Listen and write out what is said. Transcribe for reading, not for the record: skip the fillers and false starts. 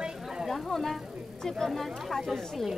然后呢，这个呢，它就是。